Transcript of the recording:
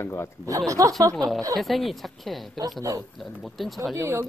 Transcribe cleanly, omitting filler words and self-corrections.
것 같은데. 원래 저 친구가 태생이 착해. 그래서 나 못된 척 하려고. 여기.